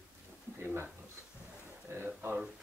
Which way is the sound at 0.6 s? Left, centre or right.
Right.